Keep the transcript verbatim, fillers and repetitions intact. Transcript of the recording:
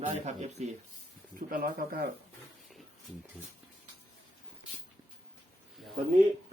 ได้ครับ FC ชุดละร้อยเก้าเก้า ตอนนี้